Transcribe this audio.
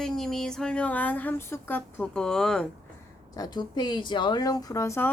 선생님이 설명한 함수값 부분, 자, 두 페이지 얼른 풀어서.